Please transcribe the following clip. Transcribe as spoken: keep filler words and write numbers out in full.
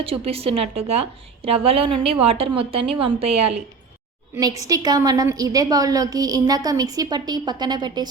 చూపిస్తున్నట్టుగా రవ్వలో నుండి వాటర్ మొత్తాన్ని వంపేయాలి. నెక్స్ట్ ఇక మనం ఇదే బౌల్లోకి ఇందాక మిక్సీ పట్టి పక్కన పెట్టేసి.